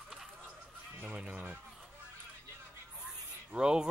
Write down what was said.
No, wait, no, wait. Rover.